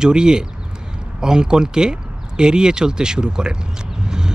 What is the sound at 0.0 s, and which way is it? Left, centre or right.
Speech, centre.